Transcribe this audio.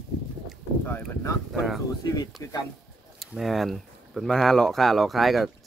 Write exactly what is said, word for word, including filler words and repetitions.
ซอยเพิ่นเนาะคนสู่ชีวิตคือกัน แม่นเพิ่นมาหาเลาะค้าเลาะขายก็